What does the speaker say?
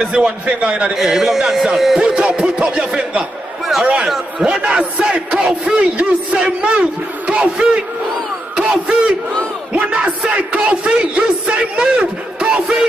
See one finger in the air. You love dancehall. Put up your finger. All right. When I say Kofi, you say move. Kofi, Kofi. When I say Kofi, you say move. Kofi.